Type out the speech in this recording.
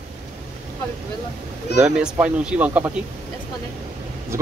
Kaj bi povedala? Da vem, jaz fajn uživam, kaj pa ti? Jaz pa ne.